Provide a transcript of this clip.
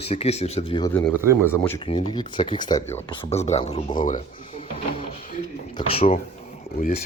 Який 72 години витримує, замочок Unique, це Quickstep діло, просто без бренду, грубо говоря. Так що, якщо